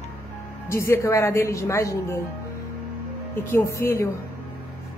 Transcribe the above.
Dizia que eu era dele de mais ninguém. E que um filho.